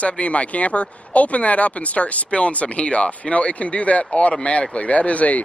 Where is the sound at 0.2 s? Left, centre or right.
Left.